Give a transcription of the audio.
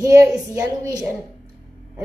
Hair is yellowish and